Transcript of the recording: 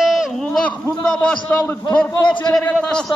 Улак мында башталды, торпок жерге.